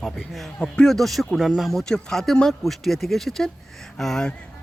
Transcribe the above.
হবে। প্রিয় দর্শক, ওনার নাম হচ্ছে ফাতেমা, কুষ্টিয়া থেকে এসেছেন। আর